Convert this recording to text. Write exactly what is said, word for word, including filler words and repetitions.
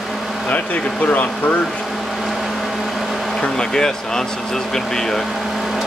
Now I take and put her on purge, turn my gas on, since this is gonna be a